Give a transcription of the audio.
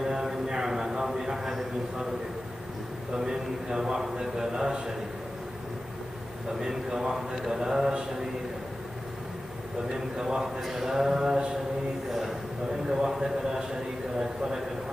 من نعمة أو بأحد من خلقك، فمنك وحدك لا شريك لك، فمنك وحدك لا شريك لك، فمنك وحدك لا شريك لك، فمنك وحدك لا شريك لك، فلك.